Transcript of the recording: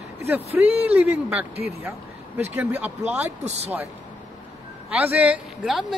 It's a free living bacteria which can be applied to soil. As a gram